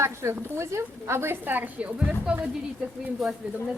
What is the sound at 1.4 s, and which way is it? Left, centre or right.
Speech, right.